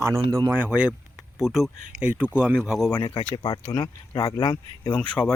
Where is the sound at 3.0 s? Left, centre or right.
Left.